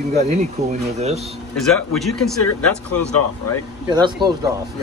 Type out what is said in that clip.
Even got any cooling with this. Is that, would you consider, that's closed off, right? Yeah, that's closed off.